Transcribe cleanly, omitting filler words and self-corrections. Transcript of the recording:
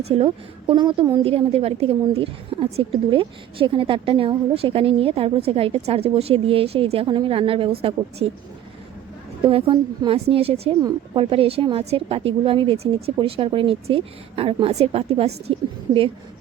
ছিল। কোনো মতো মন্দিরে, আমাদের বাড়ি থেকে মন্দির আছে একটু দূরে, সেখানে তারটা নেওয়া হলো। সেখানে নিয়ে তারপর হচ্ছে গাড়িটা চার্জে বসিয়ে দিয়ে এসে এই যে এখন আমি রান্নার ব্যবস্থা করছি। তো এখন মাছ নিয়ে এসেছে, কলপারে এসে মাছের পাতিগুলো আমি বেছে নিচ্ছি, পরিষ্কার করে নিচ্ছি। আর মাছের পাতি বাছছি।